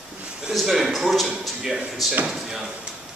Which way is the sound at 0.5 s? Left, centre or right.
Centre.